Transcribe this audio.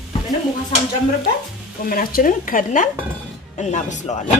ምንም ውሃ ሳንጨምርበት ጎመናችንን ከድነን እናበስለዋለን።